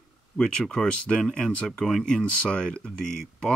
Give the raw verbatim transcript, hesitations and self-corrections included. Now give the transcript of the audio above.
which of course then ends up going inside the box.